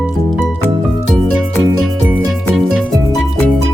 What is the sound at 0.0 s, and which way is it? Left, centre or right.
Music, centre.